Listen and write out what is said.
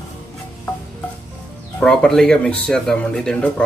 ప్రాపర్లీగా mix చేద్దామండి. దీంట్లో.